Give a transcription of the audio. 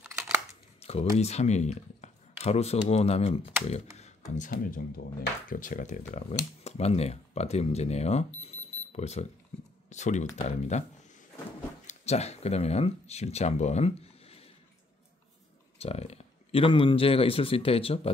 거의 3일 하루 쓰고 나면 거의 한 3일 정도 교체가 되더라고요. 맞네요. 배터리 문제네요. 벌써 소리부터 다릅니다. 자, 그러면 실제 한번, 자, 이런 문제가 있을 수 있다 했죠.